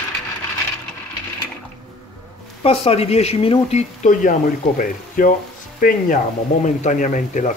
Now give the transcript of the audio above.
Passati 10 minuti togliamo il coperchio, spegniamo momentaneamente la